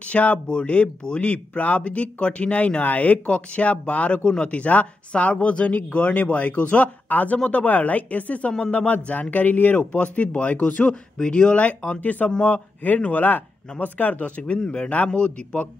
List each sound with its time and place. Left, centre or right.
0.0 s a man's voice: left
3.3 s speech: left
9.9 s a man's voice: left
12.0 s speech: left
14.6 s a man's voice: left